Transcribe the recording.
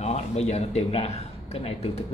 Đó, bây giờ nó tìm ra cái này từ thực.